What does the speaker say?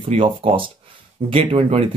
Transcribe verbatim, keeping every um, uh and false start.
Free of cost. GATE twenty twenty-three.